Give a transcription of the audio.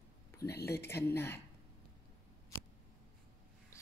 พุ้นน่ะ เลิศขนาด